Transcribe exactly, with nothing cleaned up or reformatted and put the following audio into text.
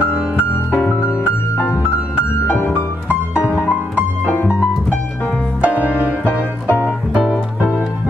(no speech)